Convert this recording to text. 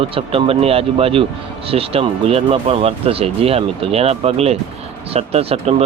સપ્ટેમ્બરની આજુબાજુ સિસ્ટમ ગુજરાતમાં પણ વર્તશે. જી હા મિત્રો, જેના પગલે 17 સપ્ટેમ્બર.